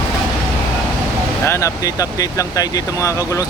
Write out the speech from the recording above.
Yan, update update lang tayo dito mga kagulong.